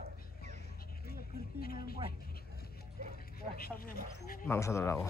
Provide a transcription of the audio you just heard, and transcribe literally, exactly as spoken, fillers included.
Vamos a otro lago.